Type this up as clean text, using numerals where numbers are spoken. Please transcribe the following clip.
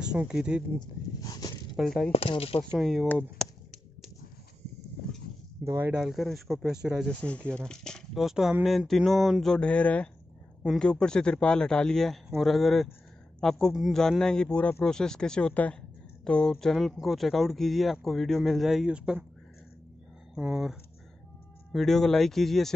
परसों की थी पलटाई और परसों ही वो दवाई डालकर इसको पेस्चराइजेशन किया था। दोस्तों हमने तीनों जो ढेर है उनके ऊपर से तिरपाल हटा लिया है और अगर आपको जानना है कि पूरा प्रोसेस कैसे होता है तो चैनल को चेकआउट कीजिए, आपको वीडियो मिल जाएगी उस पर। और वीडियो को लाइक कीजिए।